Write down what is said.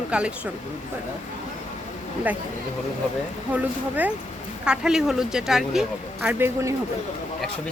Collection দেখেন। এই যে হলুদ হবে, হলুদ হবে, কাঠালি হলুদ যেটা আর কি, আর বেগুনি হবে। 120।